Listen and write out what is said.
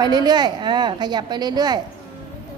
ไปเรื่อยๆขยับไปเรื่อยๆ